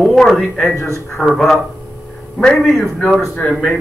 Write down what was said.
More the edges curve up. Maybe you've noticed it, and maybe